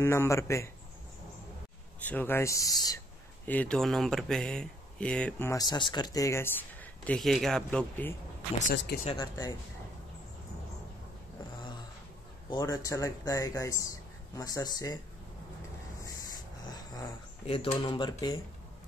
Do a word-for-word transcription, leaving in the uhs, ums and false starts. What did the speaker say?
Number पे। So guys ये दो नंबर पे है, ये मसाज करते हैं गाइस। देखिएगा आप लोग भी मसाज कैसा करता है, बहुत अच्छा लगता है गाइस मसाज से। हाँ, ये दो नंबर पे।